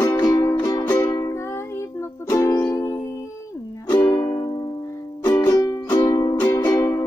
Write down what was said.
Kahit maputi na ang